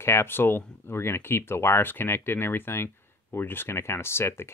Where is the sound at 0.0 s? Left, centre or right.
Left.